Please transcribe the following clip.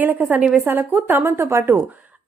కీలక సన్నివేశాలకు తమన్తో పాటు